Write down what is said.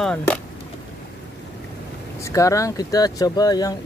Sekarang kita coba yang